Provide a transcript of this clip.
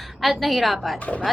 At nahirapan, diba?